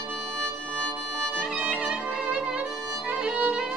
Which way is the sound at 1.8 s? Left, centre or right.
Right.